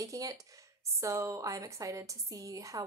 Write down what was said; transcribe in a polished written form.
Making it, so I'm excited to see how